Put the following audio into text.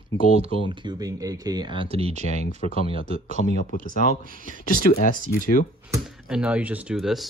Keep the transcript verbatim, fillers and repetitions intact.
Gold Gone Cubing, aka Anthony Jang, for coming up the, coming up with this alg. Just do S, U two, and now you just do this.